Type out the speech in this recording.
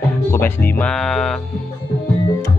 Kumes 5.